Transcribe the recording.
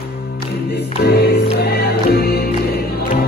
In this place where we belong.